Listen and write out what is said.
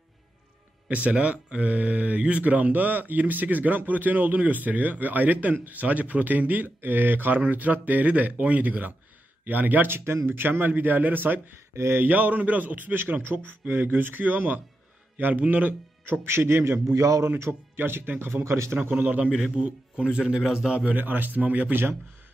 Mesela 100 gramda 28 gram protein olduğunu gösteriyor. Ve ayrıca sadece protein değil, karbonhidrat değeri de 17 gram. Yani gerçekten mükemmel bir değerlere sahip. Yağ oranı biraz 35 gram çok gözüküyor ama yani bunları çok bir şey diyemeyeceğim. Bu yağ oranı çok gerçekten kafamı karıştıran konulardan biri. Bu konu üzerinde biraz daha böyle araştırmamı yapacağım.